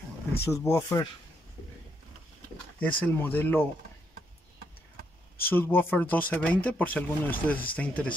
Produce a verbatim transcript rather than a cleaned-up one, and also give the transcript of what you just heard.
El subwoofer es el modelo Subwoofer doce veinte, por si alguno de ustedes está interesado.